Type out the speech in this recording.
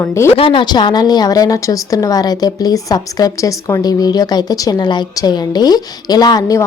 ఇంకా నా ఛానల్ని ఎవరైనా చూస్తున్న వారైతే ప్లీజ్ సబ్స్క్రైబ్ చేసుకోండి. వీడియోకి అయితే చిన్న లైక్ చేయండి. ఇలా అన్ని.